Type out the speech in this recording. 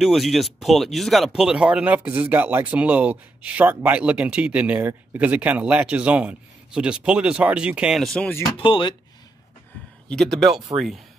Do is you just pull it. You just got to pull it hard enough because it's got like some little shark bite looking teeth in there because it kind of latches on. So just pull it as hard as you can. As soon as you pull it, you get the belt free.